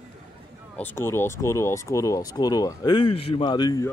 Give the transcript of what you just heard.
Ó os coroa, ó os coroa, ó os coroa, ó os coroa. Ixi, Maria.